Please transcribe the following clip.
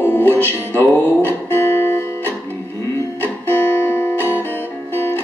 What you know.